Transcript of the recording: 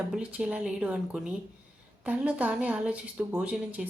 డబ్బులిచ్చేలా లేడు అనుకుని తనలో తానే ఆలోచిస్తూ భోజనం చేసి.